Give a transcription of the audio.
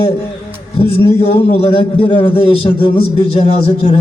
Hüznü yoğun olarak bir arada yaşadığımız bir cenaze töreni.